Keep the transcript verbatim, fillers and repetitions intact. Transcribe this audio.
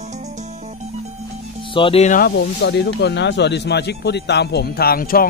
สวัสดีนะครับผมสวัสดีทุกคนนะสวัสดีสมาชิกผู้ติดตามผมทางช่อง